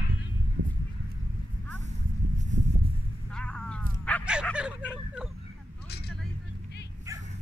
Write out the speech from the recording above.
Están todos instaladitos.